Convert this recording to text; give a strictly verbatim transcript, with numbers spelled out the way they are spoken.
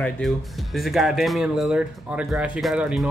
I do. This is a guy, Damian Lillard, autograph. You guys already know.